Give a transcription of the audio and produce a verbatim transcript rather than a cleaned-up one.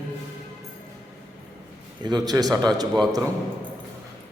ఇది వచ్చేసి attach bathroom.